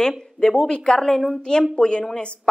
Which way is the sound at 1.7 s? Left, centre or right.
Left.